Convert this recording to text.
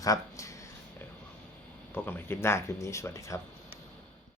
ครับ พบกันใหม่คลิปหน้าคลิปนี้สวัสดีครับ